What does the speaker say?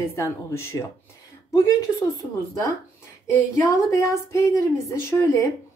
Oluşuyor. Bugünkü sosumuzda yağlı beyaz peynirimizi şöyle